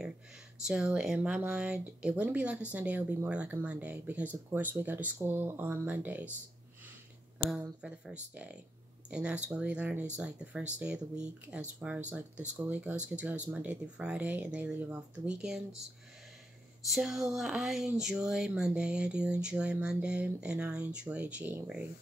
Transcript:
So in my mind, it wouldn't be like a Sunday, it would be more like a Monday, because of course we go to school on Mondays for the first day. And that's what we learn is like the first day of the week as far as like the school week goes, because it goes Monday through Friday and they leave off the weekends. So I enjoy Monday. I do enjoy Monday, and I enjoy January.